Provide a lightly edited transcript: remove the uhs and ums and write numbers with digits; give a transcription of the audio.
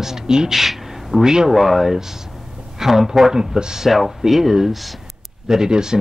Each realize how important the self is, that it is.